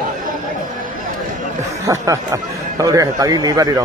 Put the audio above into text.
ဟုတ်တယ်တာကြီးလေးဘက်တွေတော့။